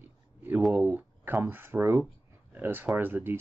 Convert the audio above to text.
it will come through as far as the